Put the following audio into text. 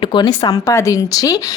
పెట్టుకొని సంపాదించి.